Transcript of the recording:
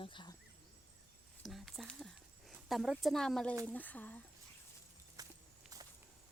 นะคะ มาจ้า ตามรจนามาเลยนะคะ